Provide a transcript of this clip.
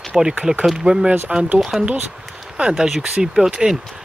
Body colour colored wind mirrors and door handles, and as you can see, built in.